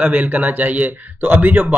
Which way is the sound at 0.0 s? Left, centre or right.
Right.